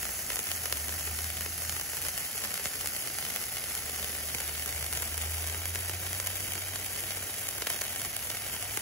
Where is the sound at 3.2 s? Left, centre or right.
Centre.